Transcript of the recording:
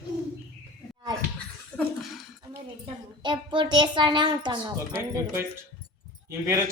ఎప్పుడు చేస్తానే ఉంటాను. ఓకే, ఏం పేరు?